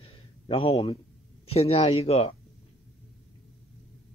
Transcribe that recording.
然后我们添加一个。